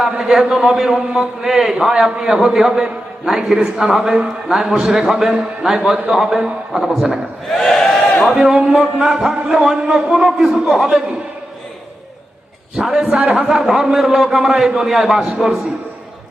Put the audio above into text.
আপনি যেহেতু নবীর উম্মত নেই, হয় আপনি ইহুদি হবেন, নাই খ্রিস্টান হবেন, নাই মুশরিক হবেন, নাই বৌদ্ধ হবেন। কথা বলছেন না কেন? নবীর উম্মত না থাকলে অন্য কোনো কিছু তো হবে কি? 4,500 ধর্মের লোক আমরা এই দুনিয়ায় বাস করছি।